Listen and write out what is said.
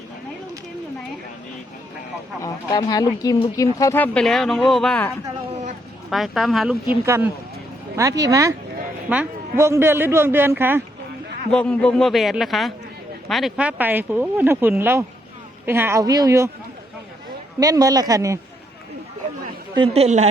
ไหนลุงจิมอยู่ไหน อ๋อตามหาลุงกิมลุงกิมเข้าถ้ำไปแล้วน้องโอ้ว่า ไปตามหาลุงกิมกัน มาพี่มา มา วงเดือนหรือดวงเดือนคะ วงวแหวนละคะ มาเด็กพาไปโอ้นะคุณเรา ไปหาเอาวิวอยู่ แม่นเหมือนละค่ะนี่ ตื่นเต้นหลาย